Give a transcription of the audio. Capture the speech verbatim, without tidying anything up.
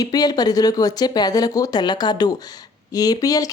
BPL పరిధిలోకి వచ్చే పేదలకు తెల్ల కార్డు, ఏపీఎల్.